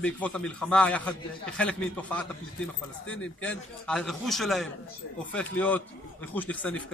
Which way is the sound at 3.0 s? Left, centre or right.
Left.